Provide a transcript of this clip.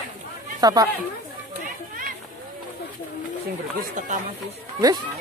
Siapa? Sing Brebes teka Mas wis. Wis?